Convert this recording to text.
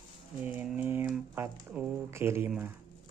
Ini 4U G5.